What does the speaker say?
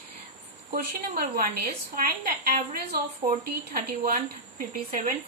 Question number 1 is find the average of 40, 31, 57,